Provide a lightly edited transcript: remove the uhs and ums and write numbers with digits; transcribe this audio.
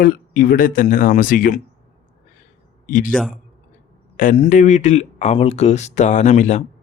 ഇവിടെ തന്നെ താമസിക്കും. ഇല്ല, എന്റെ വീട്ടിൽ അവൾക്ക് സ്ഥാനമില്ല.